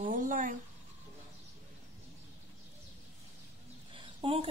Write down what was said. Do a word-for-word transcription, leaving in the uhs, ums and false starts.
Line. وممكن.